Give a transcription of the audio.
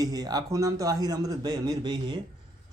છે. આખું નામ તો આહિર અમૃતભાઈ અમીરભાઈ છે.